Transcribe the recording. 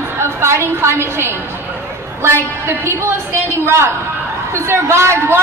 Of fighting climate change, like the people of Standing Rock who survived.